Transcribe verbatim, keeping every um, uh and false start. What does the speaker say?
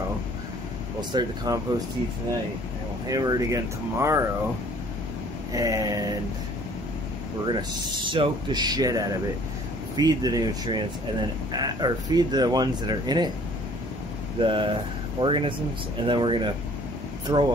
We'll start the compost tea tonight, and we'll hammer it again tomorrow, and we're gonna soak the shit out of it, feed the nutrients, and then, or feed the ones that are in it, the organisms, and then we're gonna throw